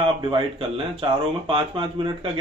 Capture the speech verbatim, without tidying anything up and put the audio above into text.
आप डिवाइड कर लें, चारों में पाँच पाँच मिनट का।